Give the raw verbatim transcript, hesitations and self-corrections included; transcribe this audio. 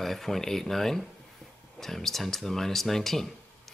five point eight nine times ten to the minus nineteen.